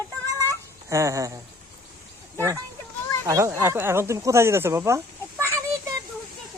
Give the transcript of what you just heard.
হ্যাঁ হ্যাঁ হ্যাঁ। এখন এখন এখন তুমি কোথায় যেতেছো বাবা? পানিতে।